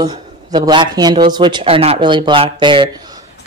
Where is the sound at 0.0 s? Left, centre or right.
Centre.